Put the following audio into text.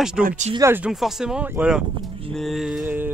Donc Un petit village, donc forcément. Voilà. Mais.